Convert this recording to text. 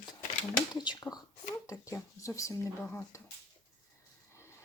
По ниточках, ну таке, зовсім небагато.